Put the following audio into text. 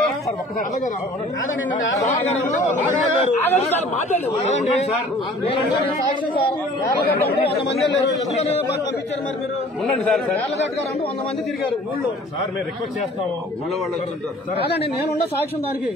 Sir, ఒక్కసారి. ఉండండి sir. Yarlagadda గారు అంటే 100 మంది తిరిగారు ఊళ్ళో. సార్, మేము రిక్వెస్ట్ చేస్తాము. కాదండి, నేనున్న సాక్ష్యం దానికి.